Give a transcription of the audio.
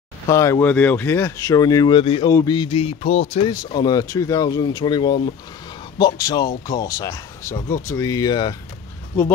Hi, Worthio here, showing you where the OBD port is on a 2021 Vauxhall Corsa. So go to the glove.